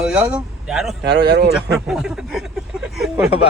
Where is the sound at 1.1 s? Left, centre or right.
Right.